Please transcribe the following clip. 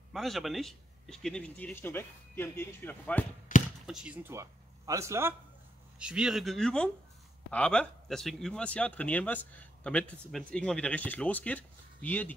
Mache ich aber nicht. Ich gehe nämlich in die Richtung weg, gehe am Gegenspieler vorbei und schieße ein Tor. Alles klar? Schwierige Übung, aber deswegen üben wir es ja, trainieren wir es, damit, wenn es irgendwann wieder richtig losgeht, wir die